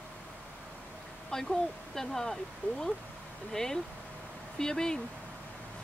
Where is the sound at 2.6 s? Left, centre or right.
Left.